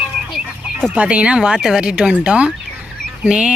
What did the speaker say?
இப்போ பார்த்தீங்கன்னா வாத்தை விரட்டிட்டு வந்துட்டோம்.